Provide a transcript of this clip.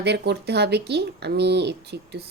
করতে হবে কি, আমি একটু।